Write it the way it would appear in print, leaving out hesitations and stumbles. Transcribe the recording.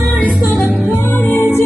Is gonna.